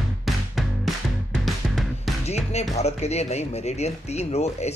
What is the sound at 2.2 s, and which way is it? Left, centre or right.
Music, left.